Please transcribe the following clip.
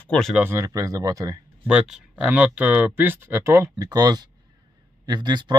Of course it doesn't replace the battery. But I'm not pissed at all, because if this